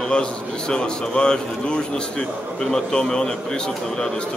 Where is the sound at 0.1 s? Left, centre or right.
Centre.